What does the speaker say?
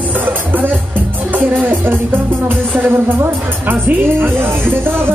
A ver, ¿quiere el micrófono? Préstale, por favor. ¿Así? Y de todo.